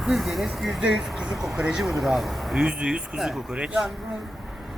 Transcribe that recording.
Bildiğiniz %100 kuzu kokoreci budur abi. %100 kuzu kokoreç. Yani bunun